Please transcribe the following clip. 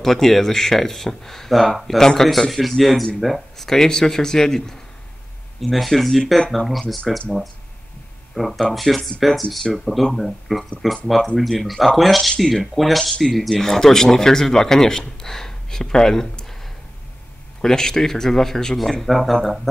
Плотнее защищает все. Да, и там как-то ферзь e1, да? Скорее всего, ферзь e1. И на ферзь e5 нам нужно искать мат. Правда, там ферзь c5 и все подобное. Просто матовую идею нужно. А конь h4. Конь h4 идея мата. Точно, и ферзь f2, конечно. Все правильно. Конь h4, ферзь f2, ферзь g2. Да.